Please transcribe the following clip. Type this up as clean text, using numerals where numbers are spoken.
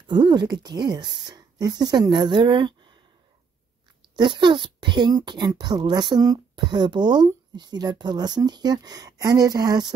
Ooh, look at this. This is another, this is pink and pearlescent purple. You see that pearlescent here? And it has